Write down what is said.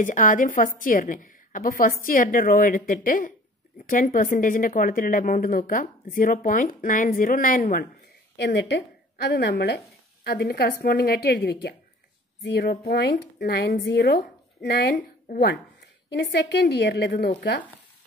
ആദ്യം ഫസ്റ്റ് ഇയറിന്. അപ്പോൾ first ഇയറിന്റെ raw എടുത്തിട്ട് 10%-ന്റെ കോളത്തിലുള്ള എമൗണ്ട് നോക്കുക, 0.9091. എന്നിട്ട് അത് നമ്മൾ അതിന് കറസ്പോണ്ടിങ് ആയിട്ട് എഴുതി വെക്കുക, 0.9091. ഇനി സെക്കൻഡ് ഇയറിൽ ഇത് നോക്കുക.